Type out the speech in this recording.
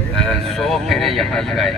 100 फेरे यहाँ लगाए।